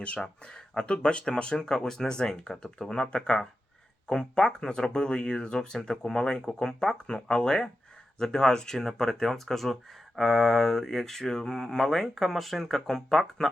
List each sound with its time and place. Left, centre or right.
0.0 s speech: left
2.9 s speech: left